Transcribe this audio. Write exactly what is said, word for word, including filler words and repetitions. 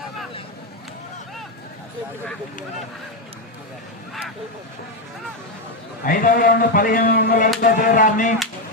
ఐదవ రౌండ్ పదిహేను వందల అడుగుల దూరాన్ని.